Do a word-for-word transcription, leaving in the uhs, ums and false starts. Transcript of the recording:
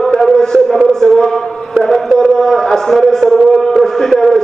त्यावेळेसचे नगरसेवक, त्यानंतर असणारे सर्व ट्रस्टी त्यावेळेस.